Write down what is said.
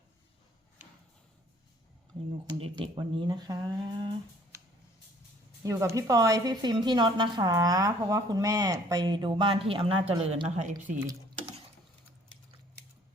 เมนูของเด็กๆวันนี้นะคะ อยู่กับพี่ปอย พี่ฟิล์มพี่น็อตนะคะ เพราะว่าคุณแม่ไปดูบ้านที่อำนาจเจริญนะคะ FC.